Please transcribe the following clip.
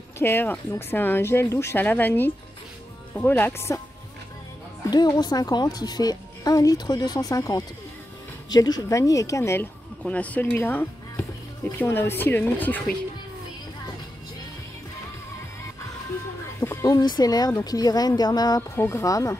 Care, donc c'est un gel douche à la vanille, relax, 2,50 €, il fait 1 litre 250. Gel douche vanille et cannelle. Donc on a celui-là et puis on a aussi le multifruits. Donc eau micellaire, donc l'Irène Derma Programme.